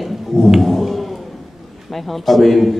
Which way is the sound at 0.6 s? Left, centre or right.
Centre.